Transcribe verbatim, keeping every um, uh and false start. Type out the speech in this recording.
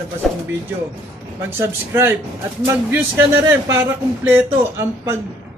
Labas kong video. Mag-subscribe at mag-views ka na rin para kumpleto ang pag